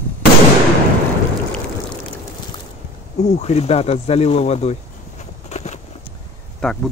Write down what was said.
Ух, ребята, залило водой. Так, буду.